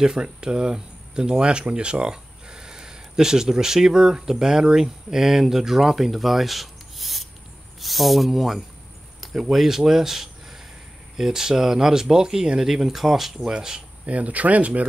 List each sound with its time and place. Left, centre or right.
0.0 s speech: centre
14.0 s speech: right